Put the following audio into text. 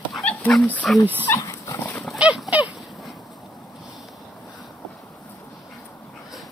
Понеслись.